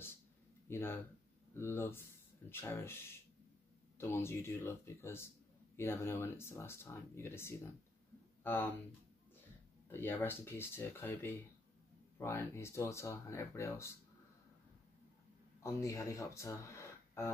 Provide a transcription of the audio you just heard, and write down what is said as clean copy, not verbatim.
You know, love and cherish the ones you do love, because you never know when it's the last time you're going to see them. But yeah, rest in peace to Kobe Bryant, his daughter, and everybody else on the helicopter.